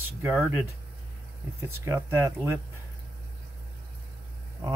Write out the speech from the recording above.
Guarded if it's got that lip.